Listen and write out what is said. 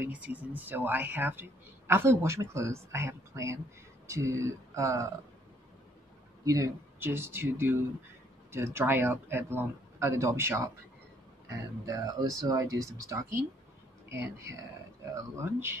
Rainy season, so I have to, after I wash my clothes, I have a plan to, just to do the dry up at the Dhobi shop, and also I do some stocking and had lunch.